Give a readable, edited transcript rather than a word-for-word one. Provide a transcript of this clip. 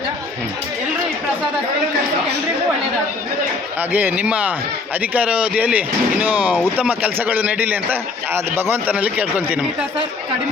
ಎಲ್ಲರೂ ಈ ಪ್ರಸಾದ ಸ್ವೀಕರಿಸಿ, ಎಲ್ರಿಗೂ ಒಳ್ಳೇದಾಗ್ತದೆ. ಹಾಗೆ ನಿಮ್ಮ ಅಧಿಕಾರಾವಧಿಯಲ್ಲಿ ಇನ್ನೂ ಉತ್ತಮ ಕೆಲಸಗಳು ನಡೀಲಿ ಅಂತ ಅದು ಭಗವಂತನಲ್ಲಿ ಕೇಳ್ಕೊತೀನಿ. ಖಂಡಿತ ಸರ್, ಕಡಿಮೆ.